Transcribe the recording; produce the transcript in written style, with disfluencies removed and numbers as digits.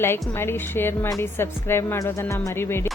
Like ಮಾಡಿ, share ಮಾಡಿ, subscribe ಮಾಡೋದನ್ನು ಮರಿಬೇಡಿ.